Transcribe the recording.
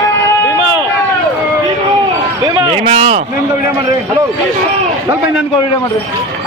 Bima. Bima. Video ಮಾಡ್ರಿ. Hello, ಸ್ವಲ್ಪ ಇನ್ನೊಂದು ವಿಡಿಯೋ ಮಾಡ್ರಿ.